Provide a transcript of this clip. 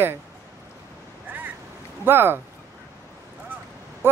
Bơ.